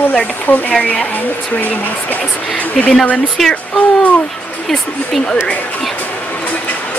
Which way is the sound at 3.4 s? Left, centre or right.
Centre.